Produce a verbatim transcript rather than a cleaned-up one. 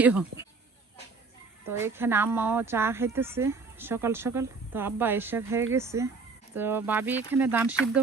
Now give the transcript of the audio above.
তো এখানে আম্মাও চা খাইতেছে সকাল সকাল। তো আব্বা এসে খেয়ে গেছে। তো বাবি এখানে ধান সিদ্ধ।